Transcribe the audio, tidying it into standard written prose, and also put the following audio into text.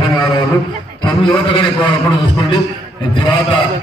వాళ్ళు 9 ఓట్ల కన్నా ఎక్కువ కూడా చూసుకోండి. తర్వాత.